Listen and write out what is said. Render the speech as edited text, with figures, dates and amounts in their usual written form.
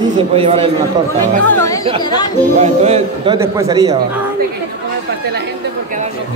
Sí se puede llevar él una torta, ¿va? Bueno, entonces después sería, ¿va? No come pastel la gente porque no.